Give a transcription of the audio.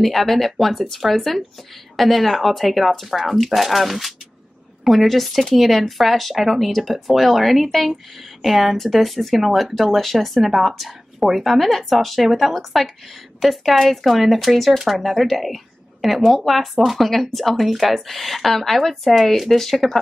The oven once it's frozen, and then I'll take it off to brown. But when you're just sticking it in fresh, I don't need to put foil or anything. And this is going to look delicious in about 45 minutes. So I'll show you what that looks like. This guy is going in the freezer for another day, and it won't last long, I'm telling you guys. I would say this chicken pot